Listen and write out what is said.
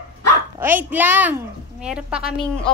Wait lang! Meron pa kaming